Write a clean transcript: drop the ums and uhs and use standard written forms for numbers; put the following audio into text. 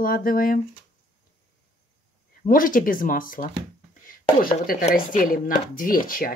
Вкладываем. Можете без масла. Тоже вот это разделим на две части.